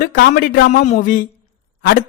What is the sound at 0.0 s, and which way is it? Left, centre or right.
Speech, left.